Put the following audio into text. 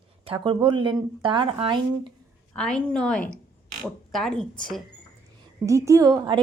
ঠাকুর বললেন, তার আইন আইন নয়, ও তার ইচ্ছে। দ্বিতীয়।